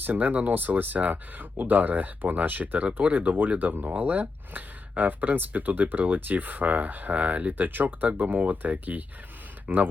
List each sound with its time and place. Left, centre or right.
0.0 s speech: right
3.2 s speech: right